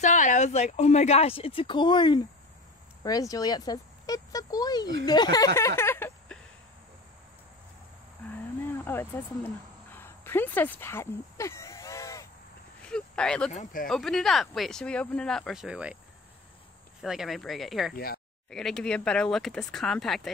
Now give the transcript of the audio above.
Saw it, I was like, oh my gosh, it's a coin. Whereas Juliet says, it's a coin. I don't know. Oh, it says something. Princess patent. All right, let's open it up. Wait, should we open it up or should we wait? I feel like I might break it. Here. Yeah. I gotta give you a better look at this compact.